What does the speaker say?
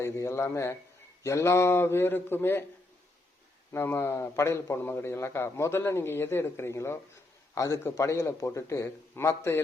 இது எல்லாமே எல்லா பேருக்குமே நம்ம படையல் போடணுமா கிடையாதுனாக்கா, முதல்ல நீங்கள் எதை எடுக்கிறீங்களோ அதுக்கு படையலை போட்டுட்டு மற்ற.